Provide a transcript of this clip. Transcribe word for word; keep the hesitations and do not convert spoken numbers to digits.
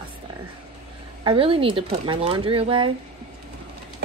I really need to put my laundry away.